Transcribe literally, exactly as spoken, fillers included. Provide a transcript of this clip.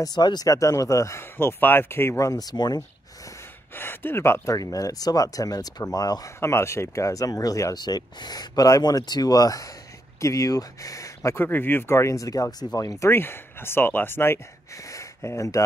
So I just got done with a little five K run this morning. Did it about thirty minutes, so about ten minutes per mile. I'm out of shape, guys. I'm really out of shape. But I wanted to uh, give you my quick review of Guardians of the Galaxy Volume three. I saw it last night, and uh,